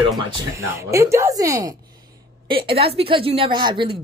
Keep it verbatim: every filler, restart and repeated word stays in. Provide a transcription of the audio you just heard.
On my chin now. It doesn't. It, that's because you never had really.